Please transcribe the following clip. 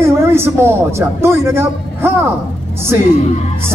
Very Small จากตุ้ยนะครับ 5 4